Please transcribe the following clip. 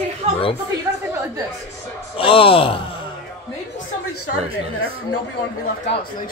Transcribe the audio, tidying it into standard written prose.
Bro. Okay, you gotta think about it like this. Oh. Maybe somebody started it and then nobody wanted to be left out, so they.